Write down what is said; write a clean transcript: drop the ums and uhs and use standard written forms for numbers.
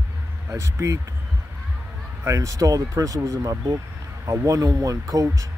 I speak. I install the principles in my book. I one-on-one coach.